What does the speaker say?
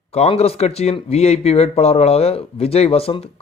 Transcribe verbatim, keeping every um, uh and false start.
காங்கிரஸ் கட்சியின் விஐபி வேட்பாளர்களாக விஜய் வசந்த்.